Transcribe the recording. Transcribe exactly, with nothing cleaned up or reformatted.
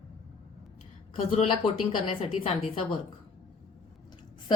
खजुराला coating करण्यासाठी चांदीचा work.